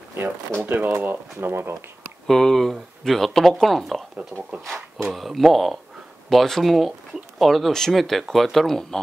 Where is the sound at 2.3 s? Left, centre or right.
Centre.